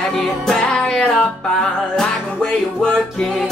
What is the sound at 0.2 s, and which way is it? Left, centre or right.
Music, centre.